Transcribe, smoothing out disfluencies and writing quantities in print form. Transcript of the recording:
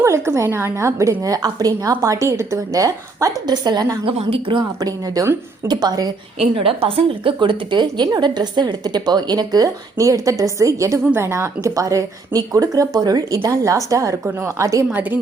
உங்களுக்கு வேணான்னா விடுங்க அப்படின்னா பாட்டி எடுத்து வந்த மற்ற ட்ரெஸ் எல்லாம் நாங்கள் வாங்கிக்கிறோம் அப்படின்னதும், இங்கே பாரு, என்னோட பசங்களுக்கு கொடுத்துட்டு என்னோட ட்ரெஸ்ஸை எடுத்துட்டு போ, எனக்கு நீ எடுத்த ட்ரெஸ்ஸு எதுவும் வேணாம். இங்கே பாரு, நீ கொடுக்குற பொருள் இதான் லாஸ்ட்டாக இருக்கணும். அதே மாதிரி.